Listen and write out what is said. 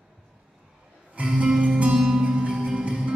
(no speech)